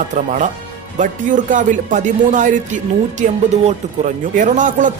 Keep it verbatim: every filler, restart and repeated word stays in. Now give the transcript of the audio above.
മാത്രമാണ്. വട്ടിയൂർക്കാവിൽ പതിമൂന്നായിരത്തി നൂറ്റി എൺപത് വോട്ട് കുറഞ്ഞു. എറണാകുളത്ത്.